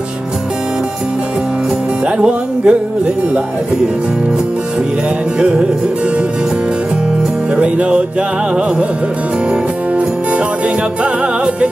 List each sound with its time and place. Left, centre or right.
2.0 s speech: centre
5.4 s music: right
7.5 s music: right